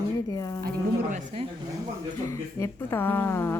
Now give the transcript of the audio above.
웬일이야. 아니, 몸으로 봤어요? 예쁘다.